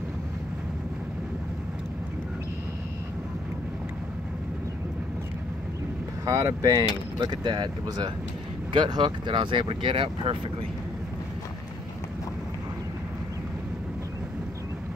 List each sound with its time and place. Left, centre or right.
6.2 s speech: right
7.2 s speech: right
8.7 s speech: right